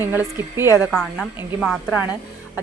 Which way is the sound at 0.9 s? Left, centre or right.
Centre.